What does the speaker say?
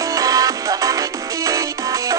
(no speech)